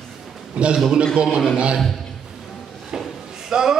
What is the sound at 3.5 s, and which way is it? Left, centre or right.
Speech, centre.